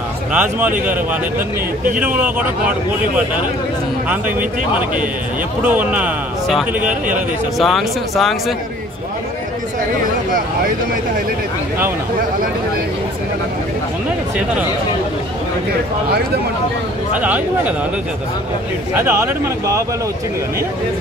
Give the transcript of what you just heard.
రాజమౌళి గారు వాళ్ళిద్దరిని తీయడంలో కూడా పోటీ పడ్డారు. అంతకు మించి మనకి ఎప్పుడూ ఉన్న సెంథిల్ గారు ఇరగదీశారు. సాంగ్స్ ఆయుధం అయితే హైలైట్ అవుతుంది. అవును, ఉన్నాయి కదా సీతారాం, అది ఆయుధమే కదా అల్లూరి సీతారాం. అది ఆల్రెడీ మనకి బాహుబలిలో వచ్చింది కానీ.